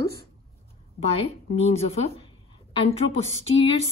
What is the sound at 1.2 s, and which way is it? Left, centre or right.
Speech, left.